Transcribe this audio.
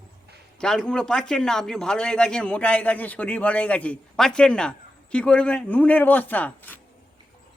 চাল কুমড়ো পাচ্ছেন না, আপনি ভালো হয়ে গেছেন, মোটা হয়ে গেছেন, শরীর ভালো হয়ে গেছে, পাচ্ছেন না, কী করবেন? নুনের বস্তা।